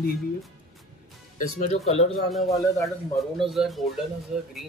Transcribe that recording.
दी हुई है। इसमें जो कलर्स आने वाले हैं, that is maroon is there, golden is there, green.